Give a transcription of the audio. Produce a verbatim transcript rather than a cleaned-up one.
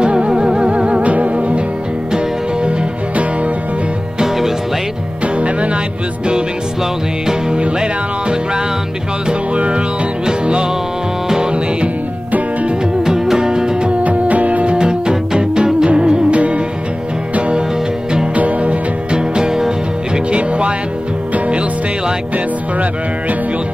It was late and the night was moving slowly. We lay down on the ground because the world was lonely. If you keep quiet, it'll stay like this forever. If you'll